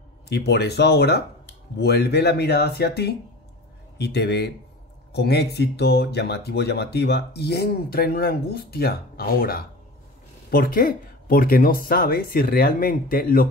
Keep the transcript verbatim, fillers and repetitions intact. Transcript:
Y por eso ahora vuelve la mirada hacia ti y te ve con éxito, llamativo, llamativa, y entra en una angustia ahora. ¿Por qué? Porque no sabe si realmente lo